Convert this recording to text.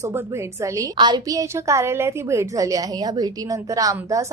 सोबत भेट झाली. आरपीआयच्या कार्यालयात ही भेट झाली आहे. या भेटीनंतर आमदार.